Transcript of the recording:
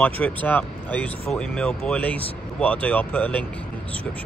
My trips out, I use the 14mm boilies. What I do, I'll put a link in the description.